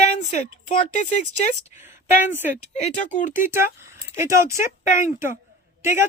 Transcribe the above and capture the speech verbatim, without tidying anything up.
Pant set forty six chest pant set এটা কুর্তিটা এটা হচ্ছে প্যান্টটা ঠিক আছে।